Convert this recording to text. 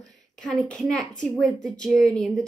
kind of connected with the journey and the